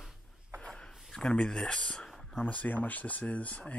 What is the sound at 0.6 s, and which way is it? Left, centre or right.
Writing, centre.